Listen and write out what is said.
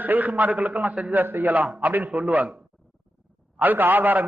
ஷேகுமார்களுக்கெல்லாம் சஜிதா செய்யலாம் அப்படின்னு சொல்லுவாங்க. அதுக்கு ஆதாரம்.